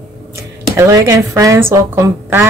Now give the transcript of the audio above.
Hello again, friends, welcome back.